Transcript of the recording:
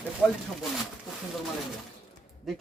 Quality সম্পন্ন মাল, খুব সুন্দর মাল এগুলো।